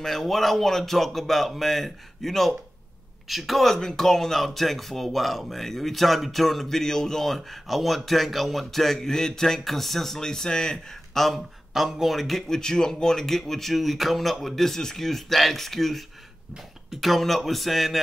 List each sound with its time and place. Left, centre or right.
0.0 s speech: centre